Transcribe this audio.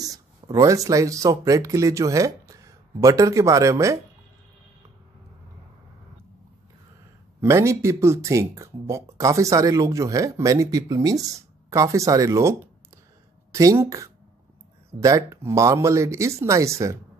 Royal slice of bread के लिए जो है बटर के बारे में many people think, काफी सारे लोग जो है, many people means काफी सारे लोग, think that marmalade is nicer.